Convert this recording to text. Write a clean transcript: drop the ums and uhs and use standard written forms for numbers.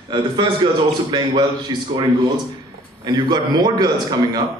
The first girl's also playing well, she's scoring goals. And you've got more girls coming up.